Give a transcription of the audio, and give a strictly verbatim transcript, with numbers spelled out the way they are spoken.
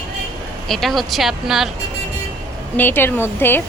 এটা হচ্ছে আপনার নেটের মধ্যে।